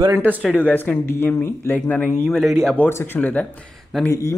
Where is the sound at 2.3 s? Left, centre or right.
Centre.